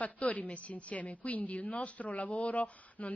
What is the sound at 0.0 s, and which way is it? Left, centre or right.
A woman's voice, left.